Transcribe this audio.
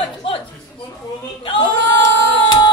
Pojď.